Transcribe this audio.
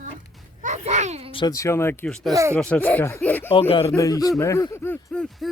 Przedsionek już też troszeczkę ogarnęliśmy.